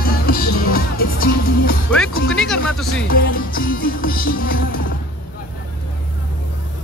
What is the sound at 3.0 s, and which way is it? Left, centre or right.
Music, left.